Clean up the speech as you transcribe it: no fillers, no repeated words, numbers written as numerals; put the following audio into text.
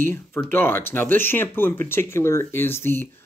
For dogs. Now this shampoo in particular is the